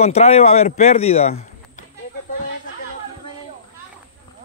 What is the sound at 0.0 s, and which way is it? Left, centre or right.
A man's voice, centre.